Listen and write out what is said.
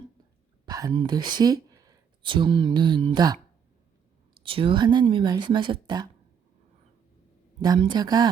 반드시 죽는다. 주 하나님이 말씀하셨다. 남자가